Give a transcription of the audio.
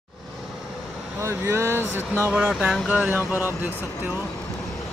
और ये इतना बड़ा टैंकर यहाँ पर आप देख सकते हो।